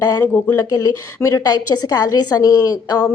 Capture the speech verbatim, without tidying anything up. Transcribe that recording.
అని గూగుల్లోకి వెళ్ళి మీరు టైప్ చేసి క్యాలరీస్ అని.